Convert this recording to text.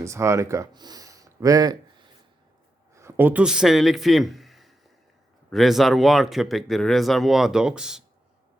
Harika. Ve 30 senelik film. Rezervuar Köpekleri, Reservoir Dogs.